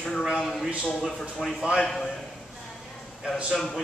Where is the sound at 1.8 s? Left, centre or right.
Centre.